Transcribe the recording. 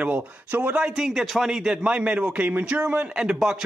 So what I think that's funny that my manual came in German and the box